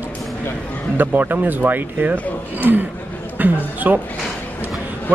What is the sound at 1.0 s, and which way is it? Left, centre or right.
A man's voice, right.